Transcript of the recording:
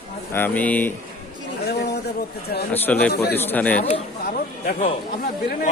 আমি আসলে প্রতিষ্ঠানের।